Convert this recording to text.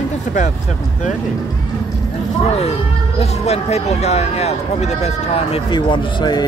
It's about 7:30, and it's really, this is when people are going out. It's probably the best time if you want to see